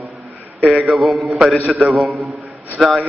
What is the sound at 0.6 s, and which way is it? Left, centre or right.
A man's voice, centre.